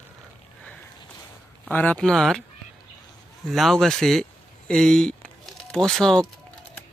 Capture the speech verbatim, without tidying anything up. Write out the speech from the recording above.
আর আপনার লাউ গাছে এই পচা।